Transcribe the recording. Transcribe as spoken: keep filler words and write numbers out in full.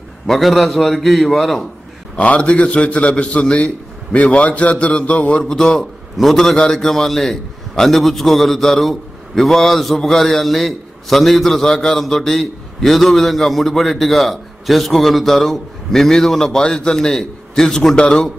మకర రాశి వారికి ఈ వారం ఆర్థిక స్వేచ్ఛ లభిస్తుంది. మీ వాక్చాతుర్యంతో, ఓర్పుతో నూతన కార్యక్రమాల్ని అందిపుచ్చుకోగలుగుతారు. వివాహాది శుభకార్యాల్ని సన్నిహితుల సహకారంతో ఏదో విధంగా ముడిపడేట్టుగా చేసుకోగలుగుతారు. మీ మీద ఉన్న బాధ్యతల్ని తీర్చుకుంటారు.